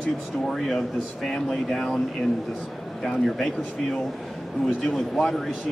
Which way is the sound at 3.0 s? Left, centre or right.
Centre.